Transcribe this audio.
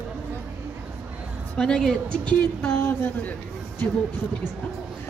만약에 찍힌다면 제보 부탁드리겠습니다.